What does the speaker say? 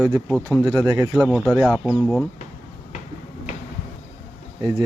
ওই যে প্রথম যেটা দেখাইছিলাম ওটারই আপন বোন। এই যে।